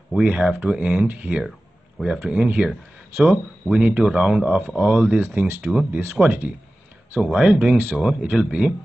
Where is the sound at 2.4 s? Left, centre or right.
Centre.